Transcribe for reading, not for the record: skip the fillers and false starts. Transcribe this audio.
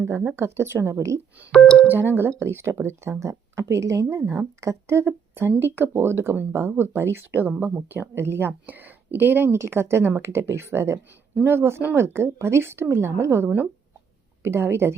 பண்ணுறாங்கன்னா, கர்த்தர் சொன்னபடி ஜனங்களை பரிசுத்தப்படுத்துறாங்க. அப்போ இதில் என்னென்னா, கர்த்தரை சந்திக்க போகிறதுக்கு முன்பாக ஒரு பரிசுத்தம் ரொம்ப முக்கியம் இல்லையா? இதே தான் இன்றைக்கி கர்த்தர் நம்மக்கிட்ட பேசுகிறாரு. இன்னொரு வசனமும் இருக்குது, பரிசுத்தம் இல்லாமல் ஒருவனும் பிதாவை.